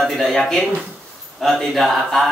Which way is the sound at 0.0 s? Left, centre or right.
Centre.